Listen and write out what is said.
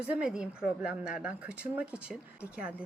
Çözemediğin problemlerden kaçınmak için kendini.